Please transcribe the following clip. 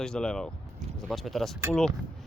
Ktoś dolewał. Zobaczmy teraz w ulu.